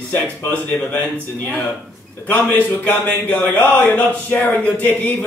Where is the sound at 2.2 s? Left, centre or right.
Left.